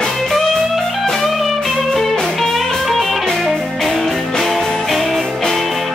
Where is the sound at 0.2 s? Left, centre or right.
Centre.